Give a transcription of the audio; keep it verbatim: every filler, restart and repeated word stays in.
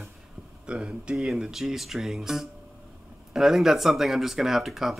The D and the G strings. And I think that's something I'm just gonna have to compensate.